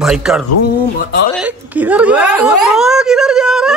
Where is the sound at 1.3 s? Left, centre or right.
Centre.